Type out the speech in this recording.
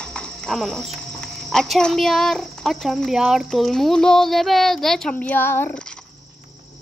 Vámonos. A chambear, a chambear. Todo el mundo debe de chambear.